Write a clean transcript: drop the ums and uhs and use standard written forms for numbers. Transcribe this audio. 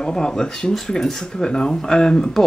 About this, you must be getting sick of it now. But